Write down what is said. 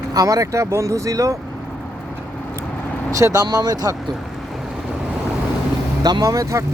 আমার একটা বন্ধু ছিল, সে দাম্মামে থাকতো।